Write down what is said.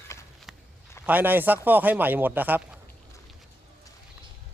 ภายในซักฟอกให้ใหม่หมดนะครับ